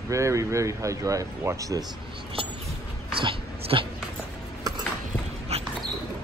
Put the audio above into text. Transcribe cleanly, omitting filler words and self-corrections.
Very, very high drive. Watch this. Sky, Sky.